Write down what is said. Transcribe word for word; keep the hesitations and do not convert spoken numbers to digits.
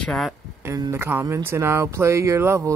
Chat in the comments and I'll play your level.